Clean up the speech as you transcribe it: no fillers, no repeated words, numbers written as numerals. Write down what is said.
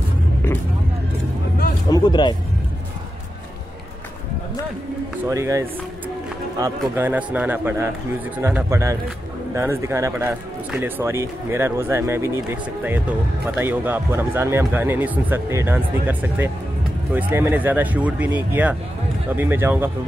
हम खुद रहे। सॉरी गाइस, आपको गाना सुनाना पड़ा, म्यूज़िक सुनाना पड़ा, डांस दिखाना पड़ा, उसके लिए सॉरी। मेरा रोज़ा है, मैं भी नहीं देख सकता, ये तो पता ही होगा आपको। रमज़ान में हम गाने नहीं सुन सकते, डांस नहीं कर सकते, तो इसलिए मैंने ज़्यादा शूट भी नहीं किया। तो अभी मैं जाऊँगा।